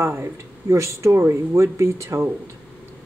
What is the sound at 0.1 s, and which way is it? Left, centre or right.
Speech, right.